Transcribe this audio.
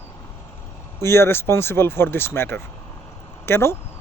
We are responsible for this matter. কেন?